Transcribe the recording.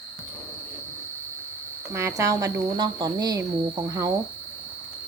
มาเจ้า มาดูเนาะ ต๋อนนี้หมูของเฮา